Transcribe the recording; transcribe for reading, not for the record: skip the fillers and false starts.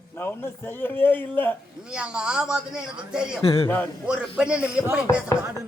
நான் ஒன்னும் செய்யவே இல்லை. நீ அங்க ஆவாதுன்னு எனக்கு தெரியும். ஒரு பெண்ணிடம் எப்படி பேசுவது?